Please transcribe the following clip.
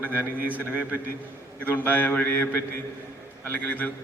ഞാൻ ഇനി ഈ സിനിമയെ പറ്റി, ഇതുണ്ടായ വഴിയെ പറ്റി, അല്ലെങ്കിൽ ഇത്.